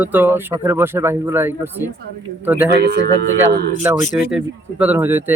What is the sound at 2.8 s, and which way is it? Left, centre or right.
Speech, right.